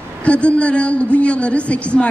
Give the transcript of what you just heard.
Kadınları, Lubunyaları 8 Mart.